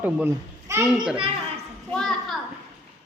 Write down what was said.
બોલો, શું કરે?